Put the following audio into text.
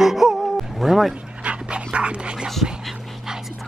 Where am I?